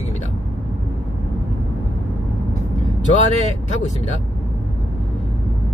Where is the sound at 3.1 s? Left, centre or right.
Left.